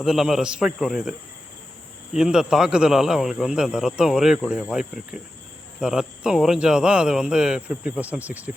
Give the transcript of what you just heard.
அது இல்லாமல் ரெஸ்பெக்ட் குறையுது. இந்த தாக்குதலால் அவங்களுக்கு வந்து அந்த ரத்தம் உறையக்கூடிய வாய்ப்பு இருக்குது. இந்த ரத்தம் உறைஞ்சாதான் அது வந்து 50% 60.